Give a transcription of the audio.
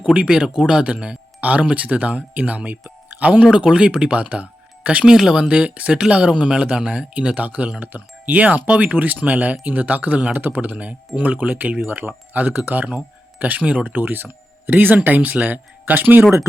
குடிபெயரக்கூடாதுன்னு ஆரம்பிச்சது தான் இந்த அமைப்பு. அவங்களோட கொள்கைப்படி பார்த்தா காஷ்மீரில் வந்து செட்டில் ஆகிறவங்க மேலே தானே இந்த தாக்குதல் நடத்தணும். ஏன் அப்பாவி டூரிஸ்ட் மேலே இந்த தாக்குதல் நடத்தப்படுதுன்னு உங்களுக்குள்ள கேள்வி வரலாம். அதுக்கு காரணம் காஷ்மீரோட டூரிசம். ரீசன்ட் டைம்ஸில் காஷ்மீரோட